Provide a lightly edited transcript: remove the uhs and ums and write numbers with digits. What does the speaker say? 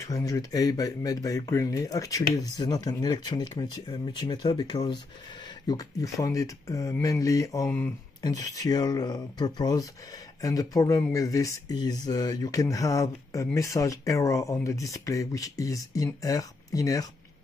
200A made by Greenlee. Actually, this is not an electronic multimeter because you find it mainly on industrial purpose. And the problem with this is you can have a message error on the display, which is in air.